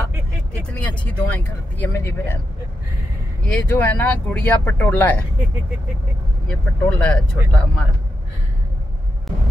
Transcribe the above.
कितनी अच्छी दुआएं करती है मेरी बहन। ये जो है ना गुड़िया पटोला है, ये पटोला है छोटा हमारा।